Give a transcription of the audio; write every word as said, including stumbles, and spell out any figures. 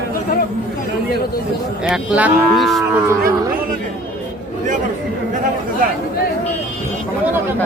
এক লাখ বিশ পর্যন্ত হলে।